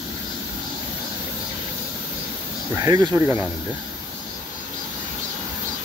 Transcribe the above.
헬기 소리가 나는데?